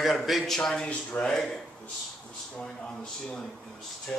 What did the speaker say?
I got a big Chinese dragon that's going on the ceiling, and its tail.